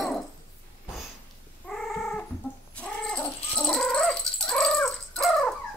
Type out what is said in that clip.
(no speech)